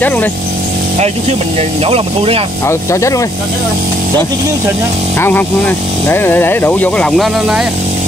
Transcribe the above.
Chết luôn đi. Ê, chút xíu mình nhổ là mình thui đó nha. Ừ, cho chết luôn đi. Cho chết luôn đi. Không, để đủ vô cái lòng đó nó nói.